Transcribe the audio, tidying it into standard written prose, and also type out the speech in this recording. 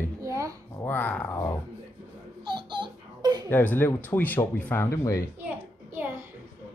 Yeah. Wow. Yeah, it was a little toy shop we found, didn't we? Yeah, yeah.